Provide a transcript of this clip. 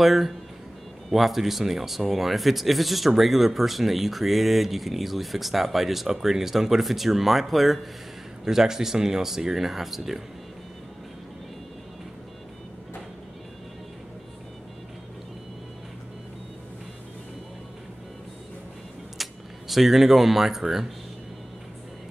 Player, we'll have to do something else. So hold on. If it's just a regular person that you created, you can easily fix that by just upgrading his dunk. But if it's your my player, there's actually something else that you're gonna have to do. So you're gonna go in my career.